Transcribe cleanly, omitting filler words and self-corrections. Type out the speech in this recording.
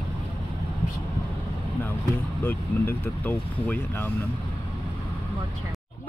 ដើមវាដូចមនុស្សទៅតោភួយដើមហ្នឹង។ មកឆា។